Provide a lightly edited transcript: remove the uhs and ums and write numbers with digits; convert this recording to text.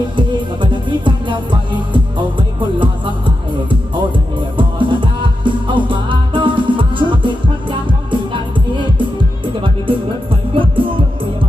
ปีก็ไปแล้วมีแฟนแล้วไป เอาไหมคนรอสักไอเอาได้บ่ละนะเอามาน้องมาเป็นพันยาของพี่ได้ไหม ที่จะมาไปขึ้นรถไฟยกยก